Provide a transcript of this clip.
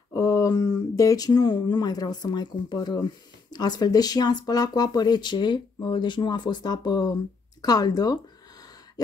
Deci nu mai vreau să mai cumpăr astfel, deși am spălat cu apă rece, deci nu a fost apă caldă.